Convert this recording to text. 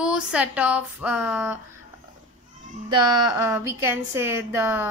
Two set of the we can say the